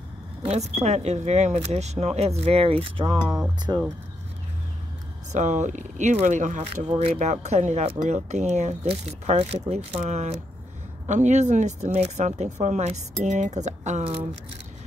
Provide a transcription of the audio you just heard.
This plant is very medicinal. It's very strong too. So you really don't have to worry about cutting it up real thin. This is perfectly fine. I'm using this to make something for my skin because